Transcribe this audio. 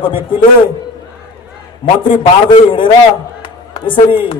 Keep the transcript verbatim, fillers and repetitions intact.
व्यक्तिले मन्त्री बाँड्दै हिँडेर यसरी।